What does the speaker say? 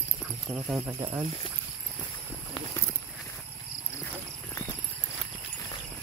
Dito na tayo padaan.